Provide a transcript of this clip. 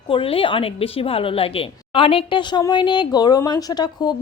করলেই অনেক বেশি ভালো লাগে। অনেকটা সময় নিয়ে গরু মাংসটা খুব